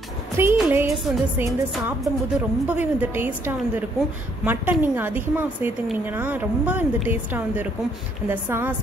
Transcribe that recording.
3 layers வந்து சேர்ந்து சாப்பிடும்போது ரொம்பவே வந்து டேஸ்ட்டாக வந்து இருக்கும். மட்டன் நீங்கள் அதிகமாக சேர்த்துக்கிட்டிங்கன்னா ரொம்ப வந்து டேஸ்ட்டாக வந்து இருக்கும். அந்த சாஸ்.